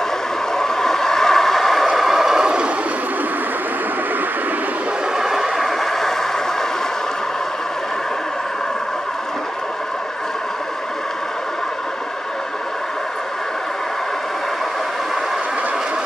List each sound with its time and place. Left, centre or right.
0.6 s vehicle: centre
2.0 s vehicle: centre
2.4 s vehicle: right
5.1 s vehicle: centre
5.9 s vehicle: centre